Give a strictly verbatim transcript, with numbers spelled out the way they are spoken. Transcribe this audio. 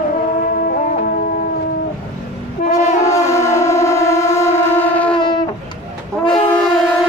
(no speech)